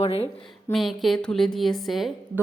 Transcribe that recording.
পরে মেয়েকে তুলে দিয়েছে।